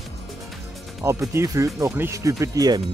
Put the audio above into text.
Aber die führt noch nicht über die Ems.